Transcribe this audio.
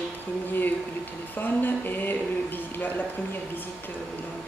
Premier coup de téléphone et la première visite dans